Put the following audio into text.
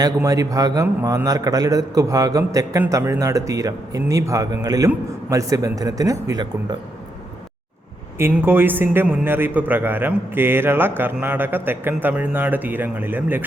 കന്യാകുമാരി ഭാഗം, മാന്നാർ കടലിടുക്ക് ഭാഗം, തെക്കൻ തമിഴ്നാട് തീരം എന്നീ ഭാഗങ്ങളിലും മത്സ്യബന്ധനത്തിന് വിലക്കുണ്ട്. ഇൻകോയിസിന്റെ മുന്നറിയിപ്പ് പ്രകാരം കേരള, കർണാടക, തെക്കൻ തമിഴ്നാട് തീരങ്ങളിലും.